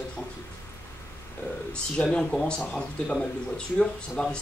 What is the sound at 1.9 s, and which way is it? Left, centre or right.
Speech, centre.